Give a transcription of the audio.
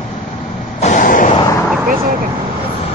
Підписувати?